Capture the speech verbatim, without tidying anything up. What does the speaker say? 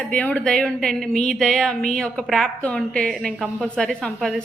దేవుడి దయ ఉంటే, మీ దయ, మీ యొక్క ప్రాప్తం ఉంటే నేను కంపల్సరీ సంపాదిస్తాను.